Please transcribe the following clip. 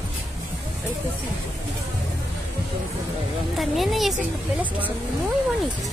También hay esos papeles que son muy bonitos.